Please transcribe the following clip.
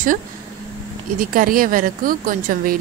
ఇది కరిగే వరకు కొంచెం వేడి.